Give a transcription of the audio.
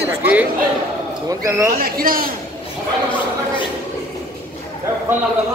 Aquí, júntenlos.